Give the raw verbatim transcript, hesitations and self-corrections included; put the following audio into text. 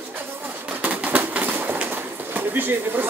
Не біжи, не.